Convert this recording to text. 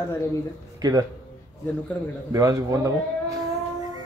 अभी इधर। किधर? इधर नुक्कड़ में खड़ा था। देवांश को फोन लगाओ।